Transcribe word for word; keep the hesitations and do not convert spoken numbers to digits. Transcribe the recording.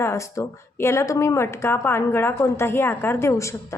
असतो. याला तुम्ही मटका, पानगळा कोणताही आकार देऊ शकता.